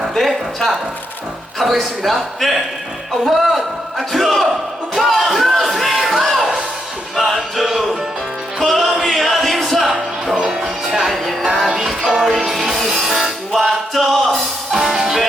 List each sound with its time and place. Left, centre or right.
0.1 s a sound: centre
1.5 s a man's voice: centre
4.9 s music: centre
10.3 s music: centre
10.6 s music: centre
13.5 s music: centre
14.7 s music: centre